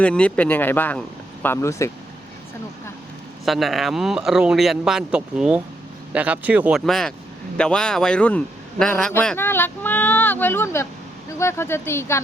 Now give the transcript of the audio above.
คืนนี้เป็นยังไงบ้างความรู้สึก สนุกค่ะ สนามโรงเรียนบ้านตบหูนะครับ ชื่อโหดมาก แต่ว่าวัยรุ่นน่ารักมาก น่ารักมากวัยรุ่นแบบนึกว่าเขาจะตีกัน